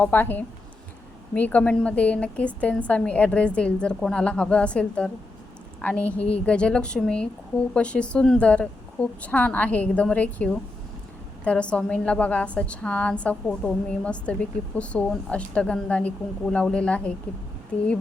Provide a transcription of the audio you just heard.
आहे. मी कमेंटमध्ये नक्कीच त्यांचा मी ॲड्रेस देईल, जर कोणाला हवं असेल तर. आणि ही गजलक्ष्मी खूप अशी सुंदर, खूप छान आहे, एकदम रेखीव. तर स्वामींना बघा, असा छानसा फोटो मी मस्तपैकी पुसून अष्टगंधाने कुंकू लावलेला आहे. किती.